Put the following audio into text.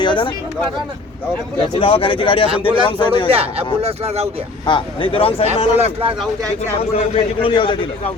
येऊ द्या ना. याची दवाखान्याची गाडी असेल त्यांनी रॉंग साईड सोडून द्या, ॲम्ब्युलन्सला जाऊ द्या. हा, नाही तर रॉंग साईड ॲम्ब्युलन्सला जाऊ द्या. तिकडून माणसं उभे, तिकडून येऊ द्या तिला.